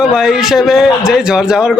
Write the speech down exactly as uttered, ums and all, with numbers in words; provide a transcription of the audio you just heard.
ভাই হিসেবে যে ঝড় যাওয়ার।